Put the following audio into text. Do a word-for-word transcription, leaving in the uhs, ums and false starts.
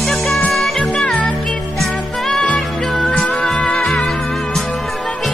Suka duka kita berdua, berbagi.